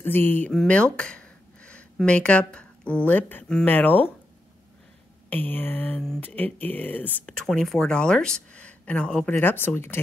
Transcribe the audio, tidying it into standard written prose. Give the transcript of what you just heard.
The Milk Makeup Lip Metal, and it is $24. And I'll open it up so we can take